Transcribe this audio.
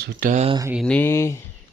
Sudah ini.